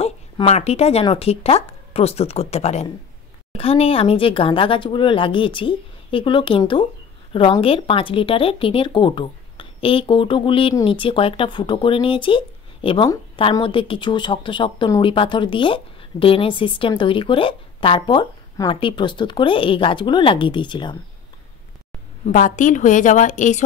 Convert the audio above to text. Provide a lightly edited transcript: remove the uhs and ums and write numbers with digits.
মাটিটা যেন ঠিকঠাক প্রস্তুত করতে পারেন। এখানে আমি যে গাঁদা গাছগুলো লাগিয়েছি এগুলো কিন্তু রঙের 5 লিটারের টিনের কৌটো। এই কৌটোগুলির নিচে কয়েকটা ফুটো করে নিয়েছি এবং তার মধ্যে কিছু শক্ত শক্ত নুড়ি পাথর দিয়ে ড্রেনেজ সিস্টেম তৈরি করে তারপর মাটি প্রস্তুত করে এই গাছগুলো লাগিয়ে দিয়েছিলাম। বাতিল হয়ে যাওয়া এই